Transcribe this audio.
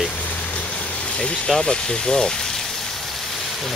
Maybe Starbucks as well. Who knows?